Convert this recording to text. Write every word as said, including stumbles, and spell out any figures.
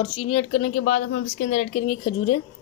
और चीनी ऐड करने के बाद हम इसके अंदर ऐड करेंगे खजूरें।